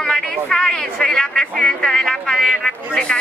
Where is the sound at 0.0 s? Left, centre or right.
Centre.